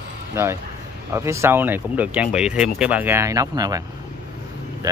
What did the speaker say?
Rồi ở phía sau này cũng được trang bị thêm một cái ba ga inox nè bạn.